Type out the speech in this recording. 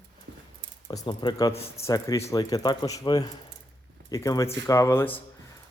Ось, наприклад, це крісло, яке також яким ви цікавились.